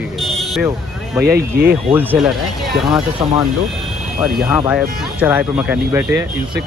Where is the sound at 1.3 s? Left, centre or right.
Right.